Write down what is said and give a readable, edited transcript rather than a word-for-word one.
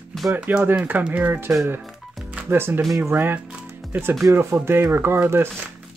But y'all didn't come here to listen to me rant. It's a beautiful day regardless.